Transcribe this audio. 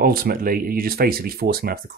Ultimately, you're just basically forcing him out of the